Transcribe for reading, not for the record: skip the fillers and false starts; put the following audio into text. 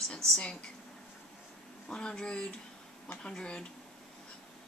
Sync, 100, 100.